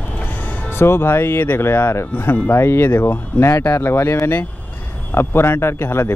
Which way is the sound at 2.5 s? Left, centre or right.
Left.